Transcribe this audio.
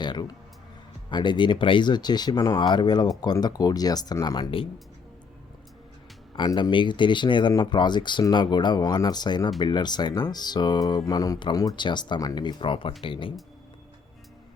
అంటే దీని ప్రైస్ వచ్చేసి మనం 6100 కోట్ చేస్తున్నామండి. అండ్ మీకు తెలిసిన ఏదన్నా ప్రాజెక్ట్స్ ఉన్నా కూడా, ఓనర్స్ అయినా బిల్డర్స్ అయినా, సో మనం ప్రమోట్ చేస్తామండి మీ ప్రాపర్టీని.